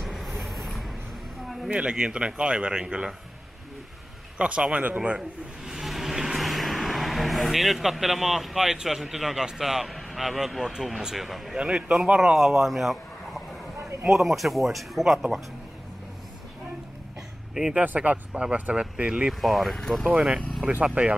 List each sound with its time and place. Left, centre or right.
0.0 s vehicle: centre
0.4 s a sound: centre
1.7 s speech: centre
4.4 s speech: centre
5.7 s speech: centre
11.5 s speech: centre
17.7 s speech: right
19.4 s speech: centre
20.1 s speech: centre